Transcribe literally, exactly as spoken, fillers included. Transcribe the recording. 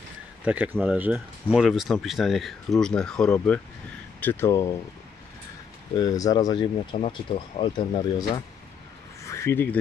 Tak jak należy. Może wystąpić na nich różne choroby, czy to zaraza ziemniaczana, czy to alternarioza. W chwili, gdy